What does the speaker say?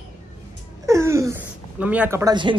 Mummy यार कपड़ा change.